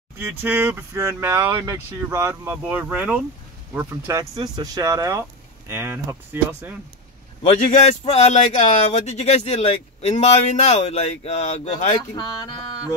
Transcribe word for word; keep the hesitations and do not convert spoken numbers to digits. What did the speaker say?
YouTube, if you're in Maui, make sure you ride with my boy Reynold. We're from Texas, so shout out and hope to see y'all soon. What you guys uh, like? Uh, what did you guys do like in Maui now? Like uh, go hiking? Hana.